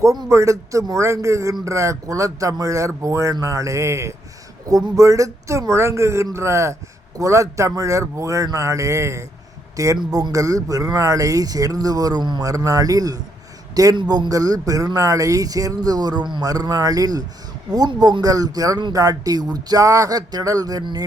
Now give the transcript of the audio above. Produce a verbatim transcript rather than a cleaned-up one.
கொம்பெடுத்து முழங்குகின்ற குலத்தமிழர் புகழ்நாளே, கொம்பெடுத்து முழங்குகின்ற குலத்தமிழர் புகழ்நாளே. தேன்பொங்கல் பெருநாளை சேர்ந்து வரும் மறுநாளில், தேன்பொங்கல் பெருநாளை சேர்ந்து வரும் மறுநாளில், ஊன்பொங்கல் திறன் காட்டி உற்சாக திடல் தன்னில்.